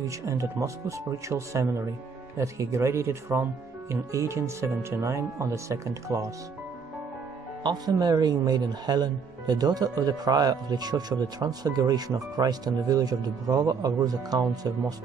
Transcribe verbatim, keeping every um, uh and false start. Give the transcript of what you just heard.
Entered Moscow Spiritual Seminary that he graduated from in eighteen seventy-nine on the second class. After marrying Maiden Helen, the daughter of the prior of the Church of the Transfiguration of Christ in the village of Dubrova of Ruza County of Moscow.